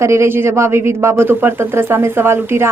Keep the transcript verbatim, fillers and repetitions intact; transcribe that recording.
કરી રહી છે, જેમાં વિવિધ બાબતો પર તંત્ર સામે સવાલ ઉઠી રહ્યા.